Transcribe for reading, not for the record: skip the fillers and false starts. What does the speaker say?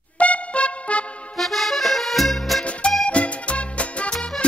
(no speech)